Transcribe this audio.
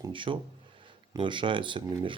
Нічого не лишається.